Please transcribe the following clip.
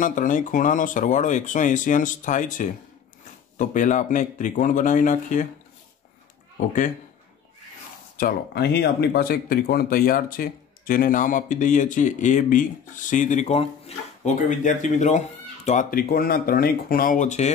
ત્રણેય ખૂણાનો સરવાળો 180 અંશ થાય છે. તો પહેલાં આપણે એક ત્રિકોણ બનાવી નાખીએ. ઓકે, ચાલો, અહીં આપણી પાસે એક ત્રિકોણ તૈયાર છે, જેને નામ આપી દઈએ છીએ ABC ત્રિકોણ. ઓકે વિદ્યાર્થી મિત્રો, તો આ ત્રિકોણના ત્રણેય ખૂણાઓ છે.